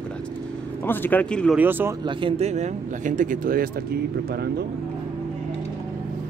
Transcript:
Cracks. Vamos a checar aquí el glorioso, la gente, vean, la gente que todavía está aquí preparando.